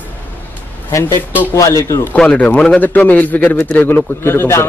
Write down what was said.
Hand tag তো কোয়ালিটির quality মনে করেন টমি হিলফিগারের ভিতরে এগুলো কিরকম?